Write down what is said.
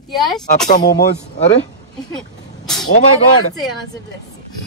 यश आपका मोमोज, अरे ओ my God. से यहाँ से ब्लेस।